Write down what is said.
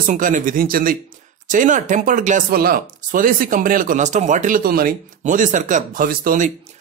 సుంకాన్ని విధించింది. China tempered glass వల్ల స్వదేశీ కంపెనీలకు నష్టం వాటిల్లుతోందని మోదీ సర్కార్ భావిస్తోంది.